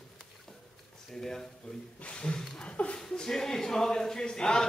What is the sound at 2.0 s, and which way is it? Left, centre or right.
Speech, left.